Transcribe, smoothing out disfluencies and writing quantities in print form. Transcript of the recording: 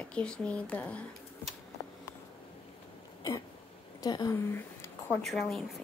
Gives me the quadrillion.